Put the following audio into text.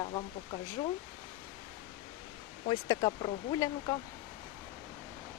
Я вам покажу. Ось така прогулянка.